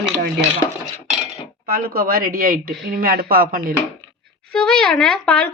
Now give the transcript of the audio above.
பண்ணிட வேண்டியதுதான். பால்கோவா ரெடி ஆயிட்டு. இனிமேல் அடுப்பை ஆஃப் பண்ணிடலாம். சுவையான பால்.